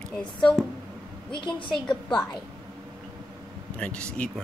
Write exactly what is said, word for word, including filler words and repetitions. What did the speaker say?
And so we can say goodbye. I just eat one.